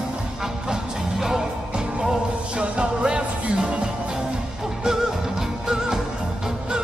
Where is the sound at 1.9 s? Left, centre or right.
Right.